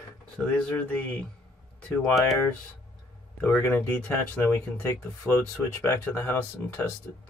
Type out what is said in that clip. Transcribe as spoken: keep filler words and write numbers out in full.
So these are the two wires that we're gonna detach, and then we can take the float switch back to the house and test it.